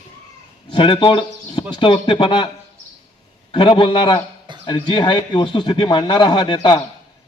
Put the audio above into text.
सडेतोड, स्पष्ट वक्तेपणा, खरं बोलणारा आणि जी आहे ती वस्तुस्थिती मांडणारा हा नेता.